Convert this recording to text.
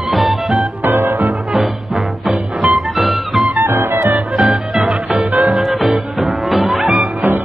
(no speech)